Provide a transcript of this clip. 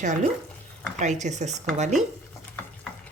చాలు ఫ్రై చేసేసుకోవాలి.